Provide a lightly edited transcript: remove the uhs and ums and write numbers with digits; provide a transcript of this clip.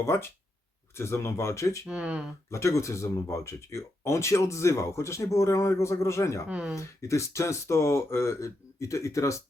Chcesz ze mną walczyć? Dlaczego chcesz ze mną walczyć? I on się odzywał, chociaż nie było realnego zagrożenia. I to jest często, i teraz.